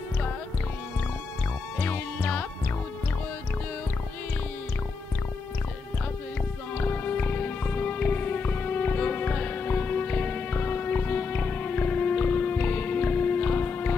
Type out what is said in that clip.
Farine et la poudre de riz. C'est la raisance, le règne des marquis. Le.